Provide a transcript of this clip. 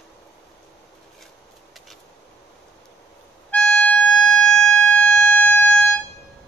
(no speech)